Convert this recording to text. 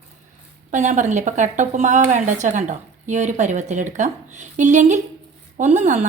ഇപ്പം ഞാൻ പറഞ്ഞില്ലേ, ഇപ്പോൾ കട്ട ഉപ്പുമാവ് വേണ്ട വെച്ചാൽ കണ്ടോ ഈ ഒരു പരുവത്തിലെടുക്കാം. ഇല്ലെങ്കിൽ ഒന്ന് നന്നായി.